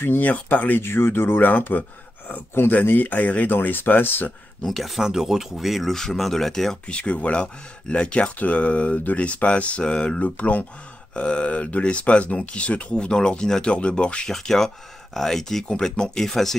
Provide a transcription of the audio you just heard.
Punir par les dieux de l'Olympe, condamné à errer dans l'espace, donc afin de retrouver le chemin de la Terre, puisque voilà, la carte de l'espace, le plan de l'espace donc qui se trouve dans l'ordinateur de bord Shirka a été complètement effacé.